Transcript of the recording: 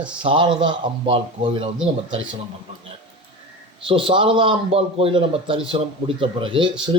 சாரதா அம்பாள் கோவிலை வந்து நம்ம தரிசனம் பண்ணுறோங்க. ஸோ சாரதா அம்பாள் கோயிலை நம்ம தரிசனம் முடித்த பிறகு ஸ்ரீ.